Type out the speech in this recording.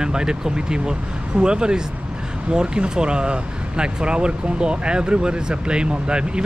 By the committee, whoever is working for like for our condo, everywhere is a blame on them.